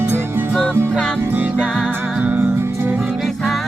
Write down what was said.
축복합니다. 주님의.